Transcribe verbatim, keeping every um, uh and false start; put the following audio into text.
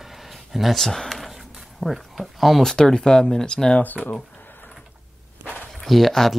And that's a, we're at almost thirty-five minutes now, so yeah, I'd